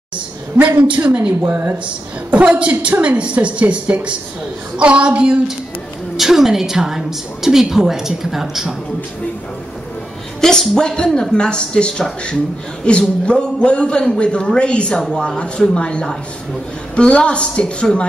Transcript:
Written too many words, quoted too many statistics, argued too many times to be poetic about Trident. This weapon of mass destruction is woven with razor wire through my life, blasted through my